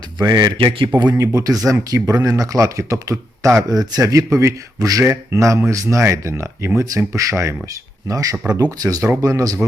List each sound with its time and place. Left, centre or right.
0.2 s speech: right
1.1 s speech: right